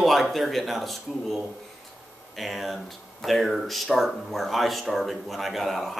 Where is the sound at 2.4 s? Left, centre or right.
Centre.